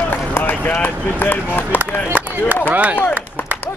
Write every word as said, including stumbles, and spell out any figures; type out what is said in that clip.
All right, guys, big day tomorrow, big day. All right.